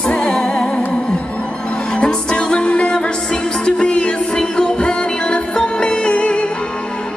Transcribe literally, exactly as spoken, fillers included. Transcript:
Sad. And still there never seems to be a single penny left for me.